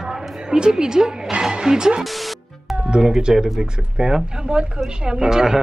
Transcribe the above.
पीछे पीछे पीछे। दोनों के चेहरे देख सकते हैं आप। हम बहुत खुश हैं, हम नीचे।